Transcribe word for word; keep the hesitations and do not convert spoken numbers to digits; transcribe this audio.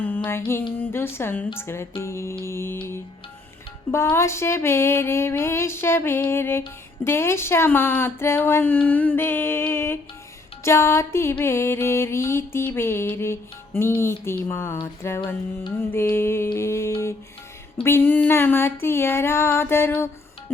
ನಮ್ಮ ಹಿಂದೂ ಸಂಸ್ಕೃತಿ. ಭಾಷೆ ಬೇರೆ, ವೇಷ ಬೇರೆ, ದೇಶ ಮಾತ್ರ ಒಂದೇ. ಜಾತಿ ಬೇರೆ, ರೀತಿ ಬೇರೆ, ನೀತಿ ಮಾತ್ರ ಒಂದೇ. ಭಿನ್ನಮತೀಯರಾದರೂ.